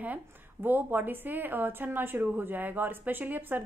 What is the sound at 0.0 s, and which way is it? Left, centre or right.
A woman's voice, right.